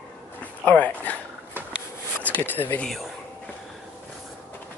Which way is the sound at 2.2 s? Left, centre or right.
Left.